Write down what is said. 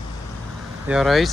يا رئيس.